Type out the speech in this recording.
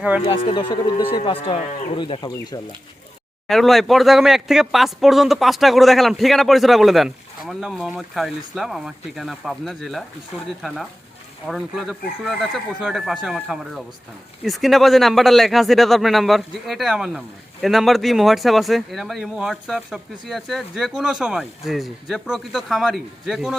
আজকে দর্শকের উদ্দেশ্যে 5টা গরুই দেখাবো ইনশাআল্লাহ। খায়রুল ভাই, পর্যায়ক্রমে 1 থেকে 5 পর্যন্ত 5টা করে দেখালাম, ঠিকানা পরিচয়টা বলে দেন। আমার নাম মোহাম্মদ খায়রুল ইসলাম, আমার ঠিকানা পাবনা জেলা ঈশ্বরদী থানা অরণখোলা যে পশুরহাট আছে, পশুরহাটের পাশে আমার খামারের অবস্থান। স্ক্রিনে পাশে নাম্বারটা লেখা আছে, এটা তো আপনার নাম্বার? জি, এটাই আমার নাম্বার। এই নাম্বার দিয়ে হোয়াটসঅ্যাপ আছে? এই নাম্বার ইমো হোয়াটসঅ্যাপ সব কিছুই আছে। যে কোনো সময় জি জি যে প্রকৃত খামারি যে কোনো